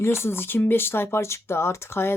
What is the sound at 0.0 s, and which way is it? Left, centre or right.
Speech, left.